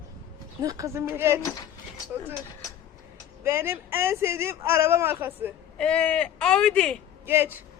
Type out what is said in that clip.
Ne kızım? Geç. Otur. Benim en sevdiğim araba markası. Audi. Geç.